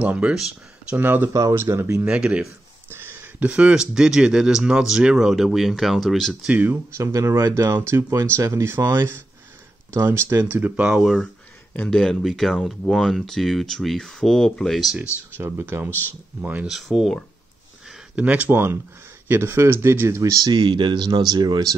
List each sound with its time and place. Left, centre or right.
0.0 s speech: centre
0.9 s speech: right
2.0 s speech: centre
2.9 s a sound: right
3.4 s speech: centre
6.5 s speech: right
7.0 s speech: right
10.3 s speech: right
10.9 s speech: centre
11.9 s speech: centre
15.3 s speech: right
16.6 s speech: centre
18.1 s speech: centre; by 20.4 s right
20.4 s speech: right